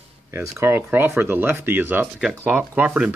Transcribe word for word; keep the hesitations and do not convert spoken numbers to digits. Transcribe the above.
As Carl Crawford, the lefty, is up. Got Crawford and